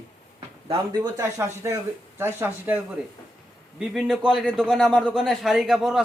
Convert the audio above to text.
দাম দিব 480 টাকা, 480 টাকা করে। বিভিন্ন কোয়ালিটির দোকানে, আমার দোকানে শাড়ি কাপড়।